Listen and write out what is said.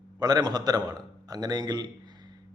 വളരെ മഹത്തരമാണ്. അങ്ങനെയെങ്കിൽ.